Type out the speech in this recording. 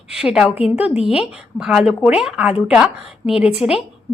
সেটাও কিন্তু দিয়ে ভালো করে আলুটা নেড়ে চেড়ে।